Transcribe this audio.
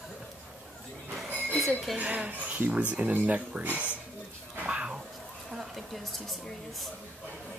He's okay now. He was in a neck brace. Wow. I don't think it was too serious.